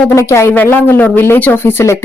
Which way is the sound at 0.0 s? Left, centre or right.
Left.